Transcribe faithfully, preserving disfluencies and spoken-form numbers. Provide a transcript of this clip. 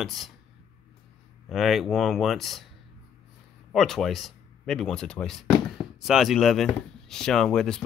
All right, worn once or twice, maybe once or twice. Size eleven, Sean Wotherspoon.